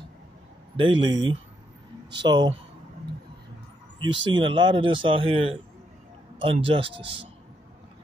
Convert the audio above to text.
They leave. So you've seen a lot of this out here, injustice.